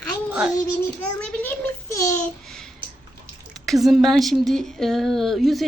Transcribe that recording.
Anne, beni de alabilir misin? Kızım ben şimdi 100.